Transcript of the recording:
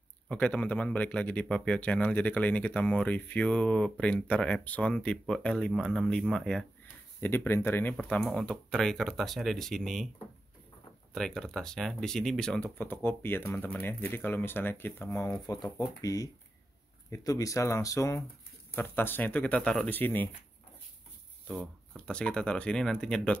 Oke teman-teman, balik lagi di Papio Channel. Jadi kali ini kita mau review printer Epson tipe L565 ya. Jadi printer ini pertama untuk tray kertasnya ada di sini. Tray kertasnya di sini bisa untuk fotokopi ya teman-teman ya. Jadi kalau misalnya kita mau fotokopi, itu bisa langsung kertasnya itu kita taruh di sini. Tuh, kertasnya kita taruh sini, nanti nyedot.